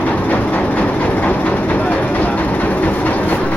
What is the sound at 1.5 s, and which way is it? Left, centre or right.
Vehicle, left.